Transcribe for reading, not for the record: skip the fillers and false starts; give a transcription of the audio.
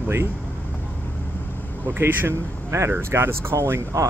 Location matters. God is calling